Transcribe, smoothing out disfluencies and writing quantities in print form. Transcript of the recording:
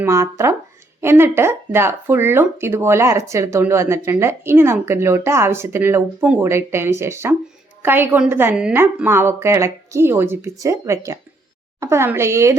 മാത്രം. എന്നിട്ട് ഇതാ ഫുള്ളും ഇതുപോലെ അരച്ചെടുത്തുകൊണ്ട് വന്നിട്ടുണ്ട്. ഇനി നമുക്കിതിലോട്ട് ആവശ്യത്തിനുള്ള ഉപ്പും കൂടെ ഇട്ടതിന് ശേഷം കൈകൊണ്ട് തന്നെ മാവൊക്കെ ഇളക്കി യോജിപ്പിച്ച് വെക്കാം. അപ്പോൾ നമ്മൾ ഏത്